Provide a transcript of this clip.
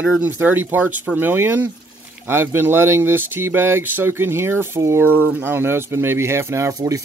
130 parts per million. I've been letting this tea bag soak in here for, I don't know, it's been maybe half an hour, 45